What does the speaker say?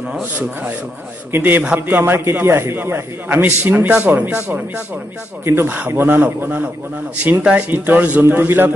সুখায়। কিন্তু এই ভাৱটো আমাৰ কেতিয়া আহিব? আমি চিন্তা কৰোঁ, কিন্তু ভাৱনা নকৰোঁ। চিন্তা ইতৰ জন্তুবিলাকো।